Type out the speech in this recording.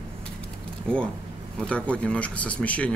О, вот так вот немножко со смещением.